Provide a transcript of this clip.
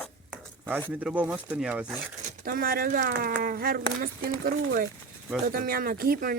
વાસ મિત્રો બહુ મસ્તની આવે છે. તમારે જો આ સારું મસ્તીનું કરવું હોય તો તમે આમાં ઘી પણ.